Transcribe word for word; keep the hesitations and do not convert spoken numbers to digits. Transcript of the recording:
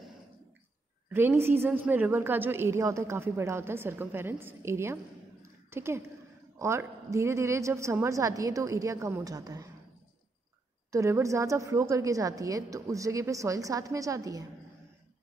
Rainy seasons में river का जो एरिया होता है काफ़ी बड़ा होता है, सरकमफेरेंस एरिया, ठीक है। और धीरे धीरे जब समर्स आती है तो एरिया कम हो जाता है। तो रिवर जहाँ जहाँ फ्लो करके जाती है तो उस जगह पे सॉइल साथ में जाती है।